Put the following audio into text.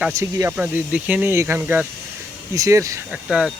কাছে গিয়ে আপনাদের দেখে নিই এখানকার কিসের একটা।